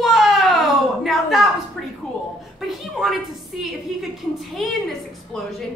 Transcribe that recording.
Whoa! Now that was pretty cool. But he wanted to see if he could contain this explosion.